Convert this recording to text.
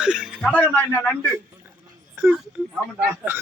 கடகம்னா என்ன? நண்டு. ஆமாண்டா.